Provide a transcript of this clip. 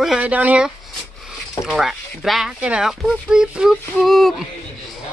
Down here. All right, backing out. Boop, boop, boop, boop.